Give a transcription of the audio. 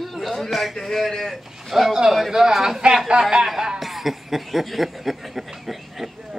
Would you like to have that snow bunny for $250 right now?